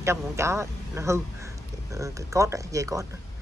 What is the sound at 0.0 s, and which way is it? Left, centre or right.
Speech, centre.